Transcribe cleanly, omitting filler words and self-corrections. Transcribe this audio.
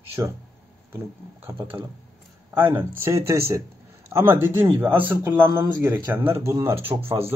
Şu. Bunu kapatalım. Aynen. St set. Ama dediğim gibi asıl kullanmamız gerekenler bunlar. Çok fazla.